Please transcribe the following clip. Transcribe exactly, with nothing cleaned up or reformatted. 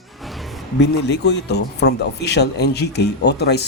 Binili ko ito from the official N G K authorized.